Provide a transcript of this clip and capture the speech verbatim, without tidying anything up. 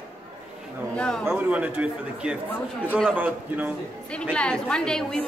No. No. Why would you want to do it for the gift? It's all about, you know, saving lives. One day we